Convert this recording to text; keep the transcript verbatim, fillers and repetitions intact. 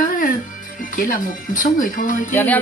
Chỉ là một số người thôi chứ.